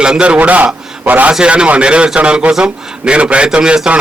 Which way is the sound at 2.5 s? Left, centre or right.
Right.